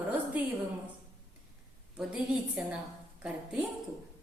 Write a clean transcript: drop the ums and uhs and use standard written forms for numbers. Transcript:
Роздивимось. Подивіться на картинку.